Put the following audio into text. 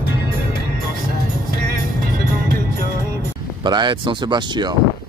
Praia de São Sebastião.